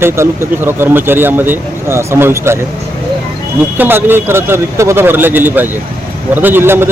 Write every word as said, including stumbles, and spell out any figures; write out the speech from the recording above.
तालुक्यातून सर्व कर्मचारी यामध्ये अ, समाविष्ट आहेत. मुख्य मागणी खरं तर रिक्त पदं भरल्या गेली पाहिजे. वर्धा जिल्ह्यामध्ये.